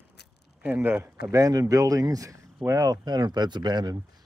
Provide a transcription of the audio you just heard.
And abandoned buildings. Well, I don't know if that's abandoned.